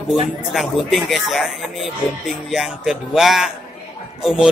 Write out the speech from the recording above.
Sedang bunting guys ya. Ini bunting yang kedua, umur.